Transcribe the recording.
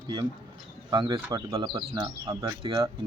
PM Congress party బలపరిచిన అభ్యర్థిగా.